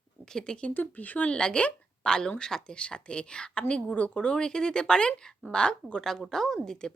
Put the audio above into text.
খেতে কিন্তু ভীষণ লাগে পালং শাকের সাথে। আপনি গুঁড়ো করেও রেখে দিতে পারেন বা গোটা গোটাও দিতে পারেন।